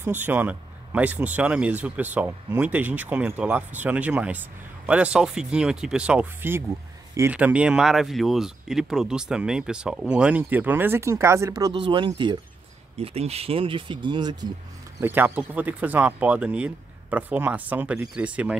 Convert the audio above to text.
Funciona, mas funciona mesmo, viu, pessoal? Muita gente comentou lá, funciona demais. Olha só o figuinho aqui, pessoal, o figo, ele também é maravilhoso. Ele produz também, pessoal, o ano inteiro. Pelo menos aqui em casa ele produz o ano inteiro. E ele tá enchendo de figuinhos aqui. Daqui a pouco eu vou ter que fazer uma poda nele para formação, para ele crescer mais.